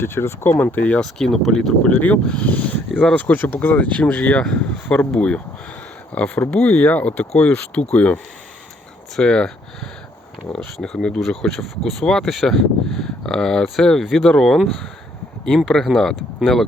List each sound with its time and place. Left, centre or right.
0.0 s speech: left
0.6 s speech: left
1.0 s speech: centre
1.9 s speech: left
5.1 s speech: centre
6.1 s speech: left
14.0 s speech: centre
14.3 s speech: centre